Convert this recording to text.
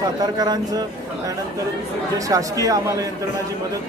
सातारकरांचं, त्यानंतर जे शासकीय आम्हाला यंत्रणा जी मदत.